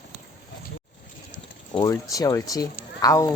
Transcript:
옳지, 옳지. 아우.